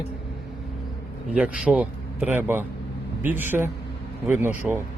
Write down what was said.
Якщо треба більше, видно, що.